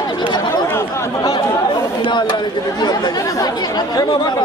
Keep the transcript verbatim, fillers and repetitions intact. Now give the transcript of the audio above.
Kai ma baka.